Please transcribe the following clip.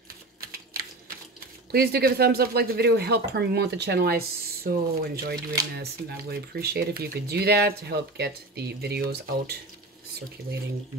Please do give a thumbs up, like the video, help promote the channel. I so enjoy doing this, and I would appreciate if you could do that to help get the videos out circulating.